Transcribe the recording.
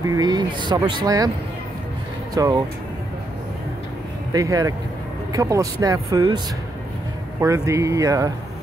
WWE SummerSlam. So they had a couple of snafus where the